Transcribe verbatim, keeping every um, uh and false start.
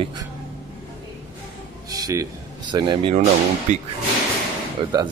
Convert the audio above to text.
Și să ne minunăm un pic. Uitați.